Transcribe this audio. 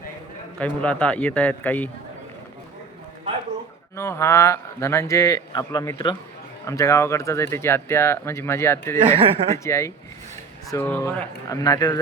काही मुलं आता येत आहेत काही. नो, हा धनंजय आपला मित्र आमच्या गावाकडचाच आहे. त्याची आत्या म्हणजे माझी आत्या, त्याची आई. सो आम्ही नात्यात.